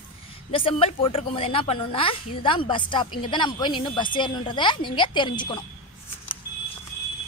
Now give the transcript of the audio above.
இந்த சிம்பிள் போட்டிருக்கும் போது என்ன பண்ணணும்னா, இதுதான் பஸ் ஸ்டாப், இங்கே தான் நம்ம போய் நின்று பஸ் ஏறணுன்றதை நீங்கள் தெரிஞ்சுக்கணும்.